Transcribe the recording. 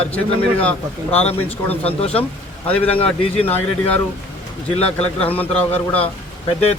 చేతుల మీదుగా ప్రారంభించుకోవడం సంతోషం. అదేవిధంగా డీజీ నాగిరెడ్డి గారు, జిల్లా కలెక్టర్ హనుమంతరావు గారు కూడా పెద్ద